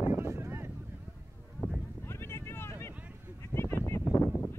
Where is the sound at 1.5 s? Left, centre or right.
Left.